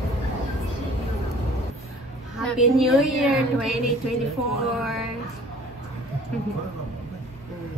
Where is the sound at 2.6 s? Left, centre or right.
Centre.